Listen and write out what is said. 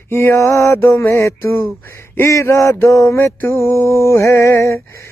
यादों में तू, इरादों में तू है।